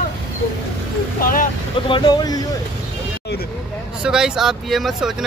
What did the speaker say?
So guys आप ये मत सोचना।